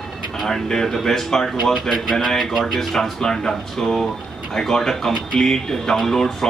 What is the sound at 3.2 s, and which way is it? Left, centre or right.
A man's voice, centre.